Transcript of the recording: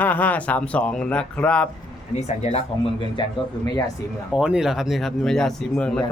5532 นะครับ อันนี้สัญลักษณ์ของเมืองเวียงจันทร์ก็คือแม่ย่าศรีเมือง อ๋อนี่แหละครับนี่ครับแม่ย่าศรีเมืองนะครับ